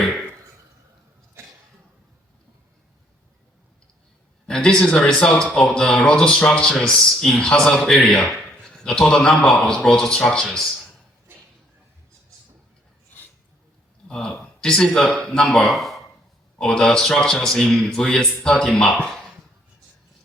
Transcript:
And this is a result of the road structures in hazard area, the total number of road structures. This is the number of the structures in VS30 map.